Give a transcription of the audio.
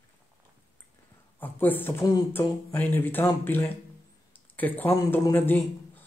A questo punto è inevitabile che quando lunedì